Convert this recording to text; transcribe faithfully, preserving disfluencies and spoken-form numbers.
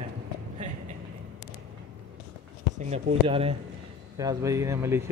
Singapore जा रहे हैं। फयाज भाई ने मलेशिया।